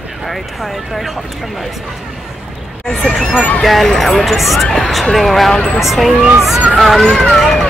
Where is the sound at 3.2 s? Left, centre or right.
Centre.